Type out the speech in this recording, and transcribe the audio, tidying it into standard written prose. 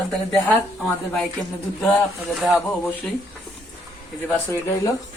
তাহলে দেখাক আমাদের ভাই কেমনে দুধ দেওয়া, আপনাদের দেখাবো অবশ্যই। এই যে বাছুর এটা হইলো।